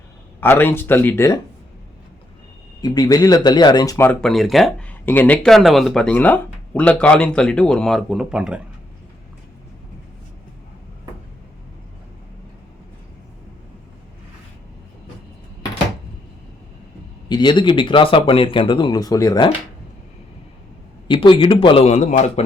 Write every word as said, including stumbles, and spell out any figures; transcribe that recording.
அரை இன்ச் தள்ளிட்டு இப்படி வெளியில் தள்ளி அரை இன்ச் மார்க் பண்ணியிருக்கேன். இங்கே நெக்காண்டை வந்து பார்த்தீங்கன்னா உள்ள காலின் தள்ளிட்டு ஒரு மார்க் ஒன்று பண்ணுறேன். இது எதுக்கு இப்படி கிராஸாக பண்ணியிருக்கேன்றது உங்களுக்கு சொல்லிடுறேன். இப்போ இடுப்பு அளவு வந்து மார்க் பண்ணி.